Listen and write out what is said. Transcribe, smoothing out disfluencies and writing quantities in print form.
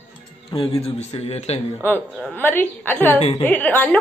ఇది చూపిస్తే ఎట్లయింది? మరి అట్లా అన్ని.